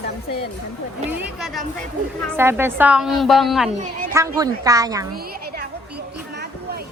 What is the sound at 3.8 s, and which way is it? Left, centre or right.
Speech, right.